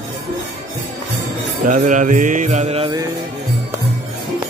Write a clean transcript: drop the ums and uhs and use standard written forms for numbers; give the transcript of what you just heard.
Radhe Radhe Radhe Radhe.